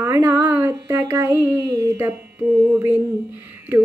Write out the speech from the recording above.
കാണാത്ത കൈതപ്പൂവിൻ.